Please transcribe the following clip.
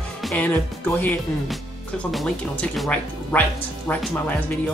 And go ahead and click on the link and it'll take you right to my last video.